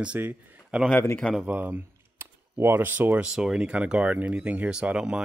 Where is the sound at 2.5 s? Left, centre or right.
Right.